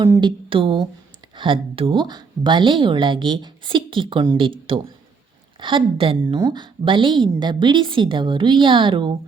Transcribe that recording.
ಕೊಂಡಿತ್ತು? ಹದ್ದು ಬಲೆಯೊಳಗೆ ಸಿಕ್ಕಿಕೊಂಡಿತ್ತು. ಹದ್ದನ್ನು ಬಲೆಯಿಂದ ಬಿಡಿಸಿದವರು ಯಾರು?